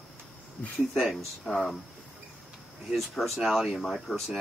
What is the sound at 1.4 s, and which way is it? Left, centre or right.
Speech, centre.